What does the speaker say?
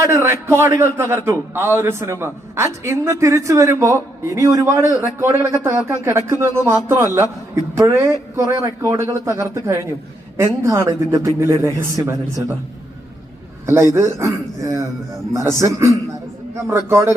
റെക്കോർഡുകൾ തകർത്തു ആ ഒരു സിനിമ. ആൻഡ് ഇന്ന് തിരിച്ചു വരുമ്പോ ഇനി ഒരുപാട് റെക്കോർഡുകളൊക്കെ തകർക്കാൻ കിടക്കുന്നു എന്ന് മാത്രമല്ല, ഇപ്പോഴേ കുറെ റെക്കോർഡുകൾ തകർത്ത് കഴിഞ്ഞു. എന്താണ് ഇതിന്റെ പിന്നിലെ രഹസ്യം അനിൽ ചേട്ടാ? അല്ല, ഇത് നരസിംഹം റെക്കോർഡ്.